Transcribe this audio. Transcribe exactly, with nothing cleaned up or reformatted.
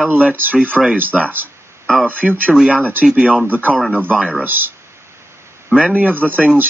Let's rephrase that. Our future reality beyond the coronavirus. Many of the things